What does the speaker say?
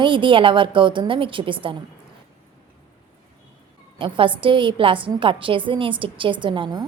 ఇది ఎలా వర్క్ అవుతుందో మీకు చూపిస్తాను. ఫస్ట్ ఈ ప్లాస్టర్ని కట్ చేసి నేను స్టిక్ చేస్తున్నాను.